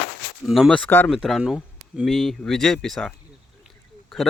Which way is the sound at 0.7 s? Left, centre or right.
Centre.